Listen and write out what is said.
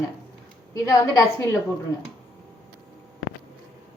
இதை வந்து டஸ்ட்பினில் போட்டுருங்க.